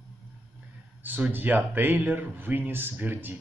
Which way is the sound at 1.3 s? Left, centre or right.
Right.